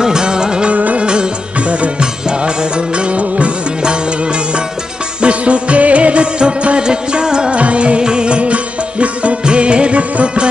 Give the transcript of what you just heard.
آهيان، پر يار رنو آهيان. ڏسون ڪير ٿو پرچائي، ڏسون ڪير ٿو.